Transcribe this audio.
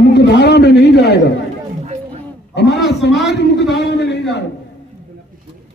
मुख्यधारा में नहीं जाएगा, हमारा समाज मुख्यधारा में नहीं जाएगा।